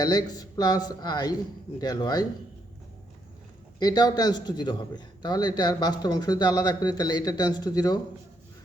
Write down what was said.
Del x plus I del y, এটাও tends to zero হবে। তাহলে এটার বাস্তব অংশ যদি আলাদা করি, তাহলে এটা tends to zero.